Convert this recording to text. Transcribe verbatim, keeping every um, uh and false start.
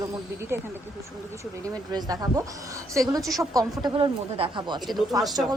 মোট বিডিতে। এখান থেকে খুব সুন্দর কিছু রেডিমেড ড্রেস দেখাবো। সো এগুলো হচ্ছে সব কমফোর্টেবলের মধ্যে দেখাবো আজকে। তো ফার্স্ট অফ all.